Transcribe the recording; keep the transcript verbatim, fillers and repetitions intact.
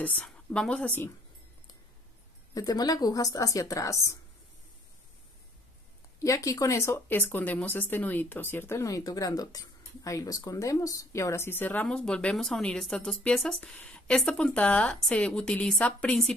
Vamos así. Metemos la aguja hacia atrás. Y aquí con eso escondemos este nudito, ¿cierto? El nudito grandote. Ahí lo escondemos y ahora sí cerramos, volvemos a unir estas dos piezas. Esta puntada se utiliza principalmente.